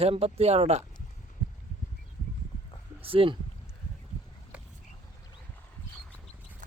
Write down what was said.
86টা। Scene.